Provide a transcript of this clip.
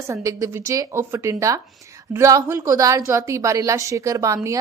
संदिग्ध विजय उर्फ टिंडा, राहुल कोदार, ज्योति बारेला, शेखर बामनिया,